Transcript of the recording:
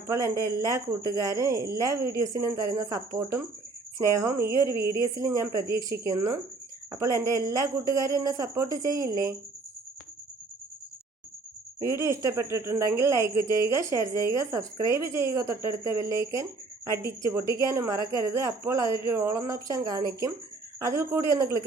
അപ്പോൾ എന്റെ എല്ലാ കൂട്ടുകാരും എല്ലാ വീഡിയോസിനും തരുന്ന സപ്പോർട്ടും സ്നേഹവും ഈ ഒരു വീഡിയോസിലും ഞാൻ പ്രതീക്ഷിക്കുന്നു. അപ്പോൾ എന്റെ എല്ലാ കൂട്ടുകാരും എന്നെ സപ്പോർട്ട് ചെയ്യില്ലേ? വീഡിയോ ഇഷ്ടപ്പെട്ടിട്ടുണ്ടെങ്കിൽ ലൈക്ക് ചെയ്യുക, ഷെയർ ചെയ്യുക, സബ്സ്ക്രൈബ് ചെയ്യുക. തൊട്ടടുത്ത ബെല്ലൈക്കൻ അടിച്ച് പൊട്ടിക്കാനും മറക്കരുത്. അപ്പോൾ അതൊരു ഓളെന്ന ഓപ്ഷൻ കാണിക്കും, അതിൽ കൂടി ഒന്ന് ക്ലിക്ക്.